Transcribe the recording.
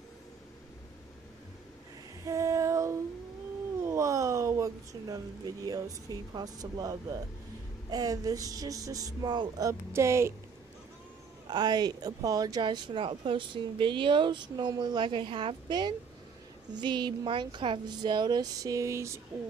Hello, welcome to another video. It's Creepypasta Lover, and this is just a small update. I apologize for not posting videos normally like I have been. The Minecraft Zelda series